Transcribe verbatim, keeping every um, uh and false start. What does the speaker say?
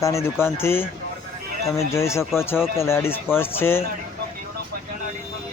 ની દુકાનથી તમે જોઈ શકો છો કે લેડીઝ પર્સ છે.